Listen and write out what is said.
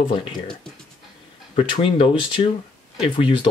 Equivalent here. Between those two, if we use the